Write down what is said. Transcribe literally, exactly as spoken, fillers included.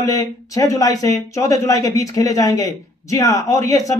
छह जुलाई से चौदह जुलाई के बीच खेले जाएंगे। जी हां, और ये सभी।